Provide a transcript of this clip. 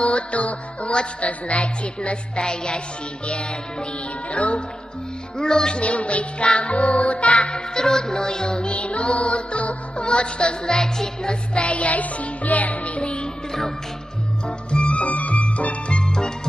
Вот что значит настоящий верный друг. Нужным быть кому-то в трудную минуту. Вот что значит настоящий верный друг.